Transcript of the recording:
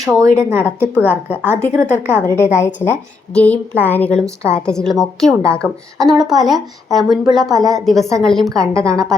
ഷോയുടെ നടത്തിപ്പുകാർക്ക്, അധികൃതർക്ക് അവരുടേതായ ചില ഗെയിം പ്ലാനുകളും സ്ട്രാറ്റജികളും ഒക്കെ ഉണ്ടാകും. അത് നമ്മൾ മുൻപുള്ള പല ദിവസങ്ങളിലും കണ്ടതാണ്.